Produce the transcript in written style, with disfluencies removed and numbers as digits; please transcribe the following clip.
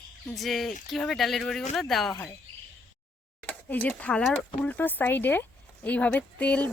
যে কিভাবে ডালের বড়িগুলো দেওয়া হয়। এই যে থালার উল্টো সাইডে এইভাবে তেল।